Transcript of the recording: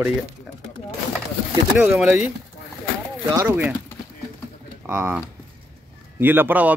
बड़ी है। कितने हो गए मला जी? चार हो गए हैं। हाँ, ये लपरा हुआ।